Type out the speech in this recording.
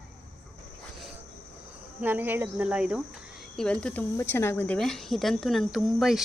ನಾನು ಹೇಳಿದ್ನಲ್ಲ, ಇವಂತೂ ತುಂಬ ಚೆನ್ನಾಗಿ ಬಂದಿವೆ. ಇದಂತೂ ನಂಗೆ ತುಂಬ ಇಷ್ಟ.